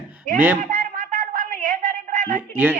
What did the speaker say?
మతాల వల్ల ఏ దరిద్రాలు వచ్చినాయి?